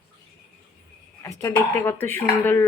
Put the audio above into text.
গাছটা দেখতে কত সুন্দর।